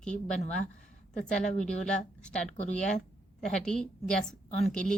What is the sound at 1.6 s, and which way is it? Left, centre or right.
Speech, centre.